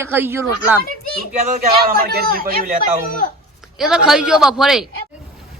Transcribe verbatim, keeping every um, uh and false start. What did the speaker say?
ખાઈ ગયો રોટલા. તું કહેતો કે હવે અમારા ઘેર ઘી પડ્યું લેતા હું. એ તો ખાઈ ગયો બપોરે.